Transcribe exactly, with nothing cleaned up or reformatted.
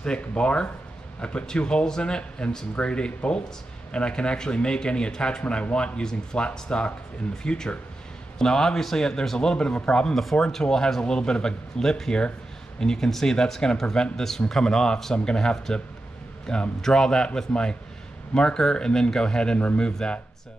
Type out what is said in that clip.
Thick bar. I put two holes in it and some grade eight bolts, and I can actually make any attachment I want using flat stock in the future. Now obviously there's a little bit of a problem. The Ford tool has a little bit of a lip here, and you can see that's gonna prevent this from coming off, so I'm gonna have to um, draw that with my marker and then go ahead and remove that. So.